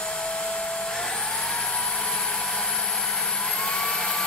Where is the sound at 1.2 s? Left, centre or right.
Left.